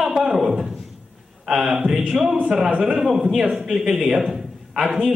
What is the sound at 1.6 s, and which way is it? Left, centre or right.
A man's voice, centre.